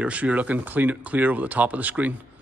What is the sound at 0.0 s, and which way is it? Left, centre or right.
Speech, centre.